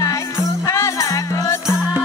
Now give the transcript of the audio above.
दुःख लागेको छ।